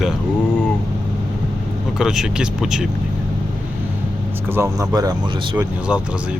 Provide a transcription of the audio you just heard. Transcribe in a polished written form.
У. Ну, коротше, якийсь подшипник. Сказав, набере, може, сьогодні, завтра заїде.